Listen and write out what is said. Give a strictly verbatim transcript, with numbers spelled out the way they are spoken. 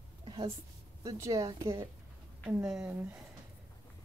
It has the jacket, and then